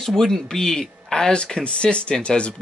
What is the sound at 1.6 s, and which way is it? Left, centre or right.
Speech, left.